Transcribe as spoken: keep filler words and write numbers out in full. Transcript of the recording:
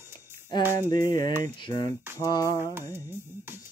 And the ancient pines.